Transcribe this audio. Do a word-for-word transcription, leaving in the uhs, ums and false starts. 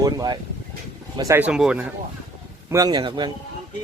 บูรณ์ไว้ มาใส่สมบูรณ์นะครับ เมืองอย่างครับเมือง